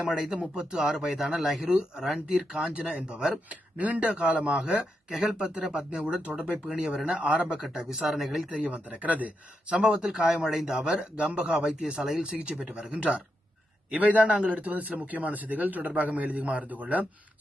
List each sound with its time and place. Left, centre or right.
0.0 s speech: centre
1.6 s speech: centre
7.1 s a man's voice: right
7.5 s speech: centre
8.5 s a man's voice: right
9.7 s a man's voice: right
12.5 s a man's voice: centre; by 17.1 s right